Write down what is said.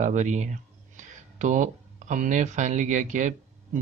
बराबर ही हैं। तो हमने फाइनली क्या किया है,